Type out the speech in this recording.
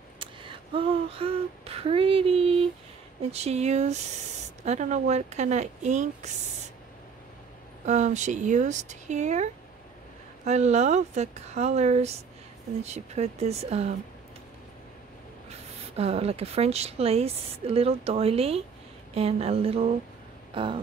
Oh, how pretty. And she used, I don't know what kind of inks she used here. I love the colors. And then she put this like a French lace little doily and a little